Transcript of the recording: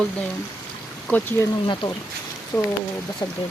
Na yun. Kotse yun ng nator. So, basag din.